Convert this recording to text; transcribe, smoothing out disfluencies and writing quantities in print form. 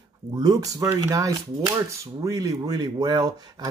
Looks very nice, works really, really well. And